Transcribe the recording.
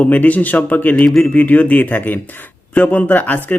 Medicine সম্পর্কে review video দিয়ে থাকি। প্রিয় বন্ধুরা, আজকের